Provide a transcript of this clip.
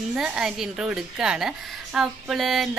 ഇന്ന് അതിന്റെ ഇൻട്രോ എടുക്കുകയാണ്. അപ്പോൾ എന്താ